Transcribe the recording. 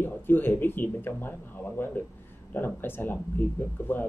Họ chưa hề biết gì bên trong máy mà họ vẫn bán được. Đó là một cái sai lầm khi.